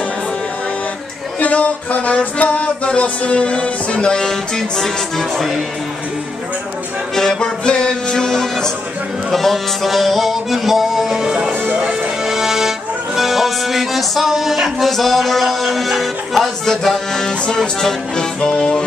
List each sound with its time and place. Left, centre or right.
1.4 s music: left; by 5.6 s centre
7.2 s music: centre
12.3 s accordion: centre